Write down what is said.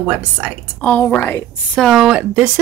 Website. All right, so this